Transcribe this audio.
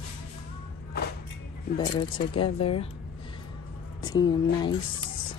Better Together. Team Nice.